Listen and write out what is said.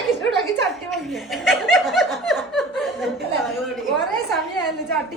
ചൂടാക്കി ചട്ടി പൊങ്ങി. കൊറേ സമയമായല്ലോ ചട്ടി.